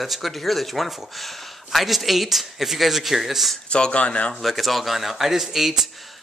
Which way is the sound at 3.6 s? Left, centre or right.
Left.